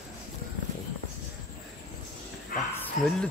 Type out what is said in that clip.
Smell.